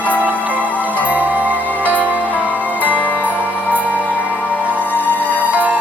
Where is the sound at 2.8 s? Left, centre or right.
Left.